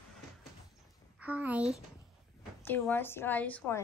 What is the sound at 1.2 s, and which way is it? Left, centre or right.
A woman's voice, centre.